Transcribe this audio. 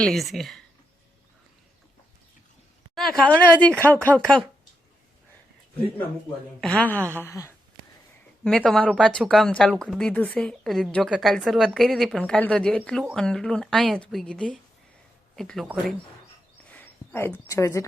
છે. ના ખાવ ને હજી, ખાવ ખાવ ખાવ. ફ્રીજમાં મૂકવા જાવ. હા, મેં તો મારું પાછું કામ ચાલુ કરી દીધું છે હજી. જો કે કાલ શરૂઆત કરી હતી, પણ કાલ તો હજી એટલું અને એટલું ને અહીંયા જ પૂગી હતી. એટલું કરીને આ.